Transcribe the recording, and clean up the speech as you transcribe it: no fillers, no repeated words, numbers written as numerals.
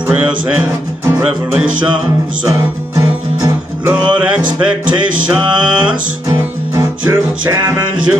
Prayers and revelations, Lord, expectations, juke jamming, juke.